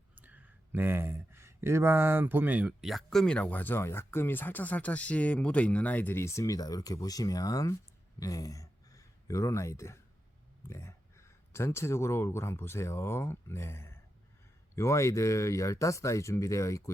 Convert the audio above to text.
네, 일반 보면 약금이라고 하죠. 약금이 살짝살짝씩 묻어 있는 아이들이 있습니다. 이렇게 보시면, 네, 요런 아이들. 네, 전체적으로 얼굴 한번 보세요. 네, 요 아이들 15아이 준비되어 있고요.